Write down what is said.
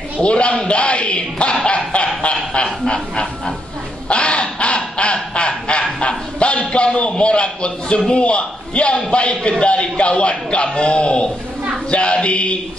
Orang lain. Dan kamu merakut semua yang baik dari kawan kamu. Jadi.